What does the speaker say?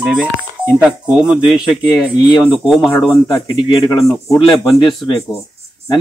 ಇಂಥ ಕೋಮು ದ್ವೇಷಕ್ಕೆ ಈ ಒಂದು ಕೋಮು ಹರಡುವಂಥ ಕಿಡಿಗೇಡಿಗಳನ್ನು ಕೂಡಲೇ ಬಂಧಿಸಬೇಕು.